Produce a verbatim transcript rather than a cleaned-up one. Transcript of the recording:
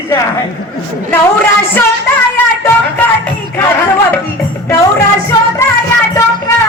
नवरा शोधाया डोकानी खाजवा की, नवरा शोधाया डोका.